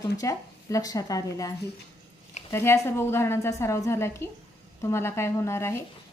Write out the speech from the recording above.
तुमच्या लक्षात आलेलं आहे. तर ह्या सर्व उदाहरणांचा सराव झाला की तुम्हाला काय होणार आहे?